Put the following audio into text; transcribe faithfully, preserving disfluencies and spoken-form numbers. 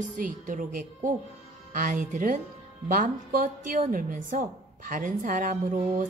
수 있도록 했고 아이들은 마음껏 뛰어놀면서 바른 사람으로.